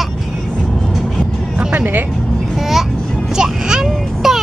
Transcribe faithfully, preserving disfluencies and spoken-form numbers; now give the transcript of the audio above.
Apa, Dek? C N T.